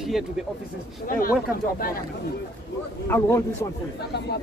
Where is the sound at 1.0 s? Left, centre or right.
Left.